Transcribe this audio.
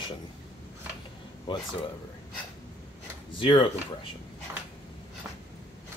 Whatsoever. Zero compression.